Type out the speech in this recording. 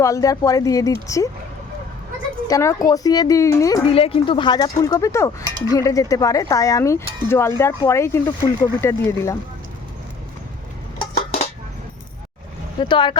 জল দেওয়ার পরে দিয়ে দিচ্ছি, কেননা কষিয়ে দিইনি, দিলে কিন্তু ভাজা ফুলকপি তো ঘেঁটে যেতে পারে, তাই আমি জল দেওয়ার পরেই কিন্তু ফুলকপিটা দিয়ে দিলাম। তো তরকারি।